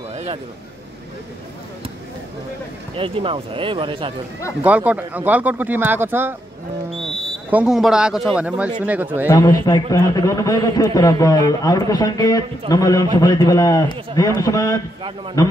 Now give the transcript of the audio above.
है साथीहरू, एचडीमा आउँछ है भरे साथीहरू। गलकोटको टिम आएको छ, खोङखुङबाट आएको छ भनेर मैले सुनेको छु है। राम्रो स्पाइक प्रहार गर्नुभएको थियो तर बल आउटको संकेत। नम्बर ल्याउन सफल यति बेला जीएम समाज।